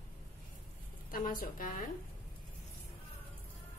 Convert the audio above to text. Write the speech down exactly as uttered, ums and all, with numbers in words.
Kita masukkan.